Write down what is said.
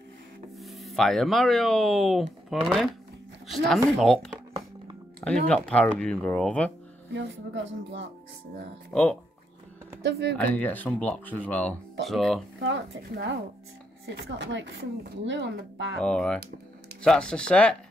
Fire Mario for me. Stand him up. And you've got Paragoomba over. No, so we've got some blocks there. Oh. And you get some blocks as well. But so can't take them out. So it's got like some glue on the back. Alright. So that's the set.